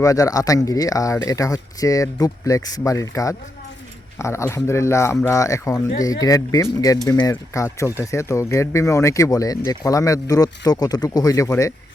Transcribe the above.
বাজার আতাঙ্গিরি, আর এটা হচ্ছে ডুপ্লেক্স বাড়ির কাজ। আর আলহামদুলিল্লাহ আমরা এখন যে গ্রেড বিমের কাজ চলতেছে। তো গ্রেড বিমে অনেকেই বলেন যে কলামের দূরত্ব কতটুকু হইলে পরে